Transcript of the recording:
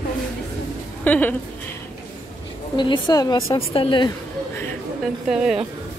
Mélissa, elle va s'installer à l'intérieur.